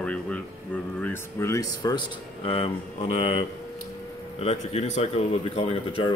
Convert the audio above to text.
We will release first on a electric unicycle. We'll be calling it the Gyro.